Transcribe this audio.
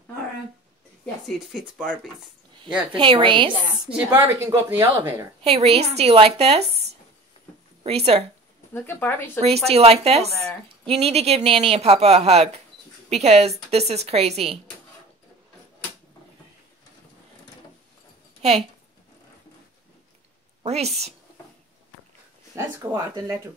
All right. Yeah, see, it fits Barbie's. Yeah, it fits Hey, Barbie. Reese. Yeah. See, Barbie can go up in the elevator. Hey, Reese, do you like this? Reeser. Look at Barbie. She looks quite Reese, do you like this? comfortable there. You need to give Nanny and Papa a hug because this is crazy. Hey. Reese. Let's go out and let her.